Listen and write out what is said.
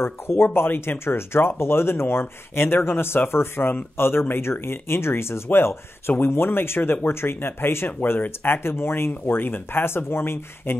Core body temperature has dropped below the norm, and they're going to suffer from other major injuries as well. So we want to make sure that we're treating that patient, whether it's active warming or even passive warming, and